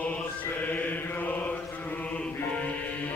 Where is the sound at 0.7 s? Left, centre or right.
Left.